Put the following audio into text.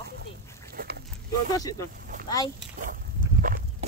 Don't touch it now. Bye.